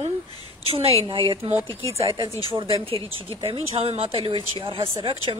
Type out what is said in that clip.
Չունեին այ այդ մոտիկից, այ տենց ինչ որ դեմքերի, չգիտեմ ինչ, համեմատելու էլ չի առհասարակ, չեմ։